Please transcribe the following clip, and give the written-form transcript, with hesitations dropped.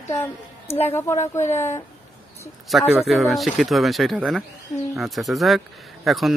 একটা লেখাপড়া করে চাকরি বাকরি হবেন, শিক্ষিত হবেন, সেইটা, তাই না? আচ্ছা আচ্ছা, যাক এখন।